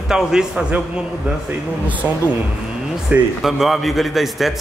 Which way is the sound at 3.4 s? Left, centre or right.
Centre.